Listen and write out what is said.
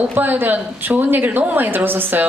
오빠에 대한 좋은 얘기를 너무 많이 들었었어요.